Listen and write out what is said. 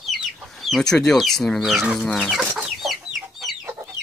Ну что делать с ними, даже не знаю.